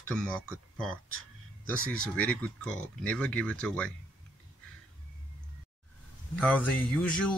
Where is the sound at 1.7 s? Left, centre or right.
Right.